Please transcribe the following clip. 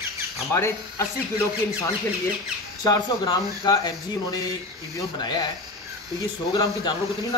हमारे 80 किलो के इंसान के लिए 400 ग्राम का MG उन्होंने इवियोन बनाया है, तो ये 100 ग्राम के जानवर को तो नहीं।